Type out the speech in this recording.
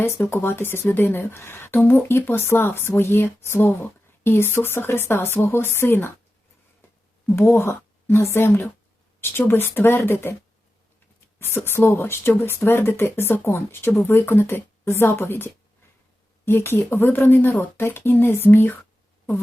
Спілкуватися з людиною. Тому і послав своє Слово Ісуса Христа, свого Сина, Бога на землю, щоби ствердити Слово, щоби ствердити закон, щоби виконати заповіді, які вибраний народ так і не зміг.